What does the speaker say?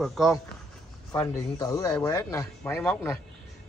Bà con, phanh điện tử ABS nè, máy móc nè.